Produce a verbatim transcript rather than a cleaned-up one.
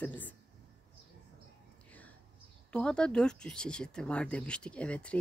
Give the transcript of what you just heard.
Doğada dört yüz çeşidi var demiştik. Evet.